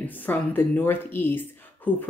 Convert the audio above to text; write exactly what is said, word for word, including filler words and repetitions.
From the Northeast who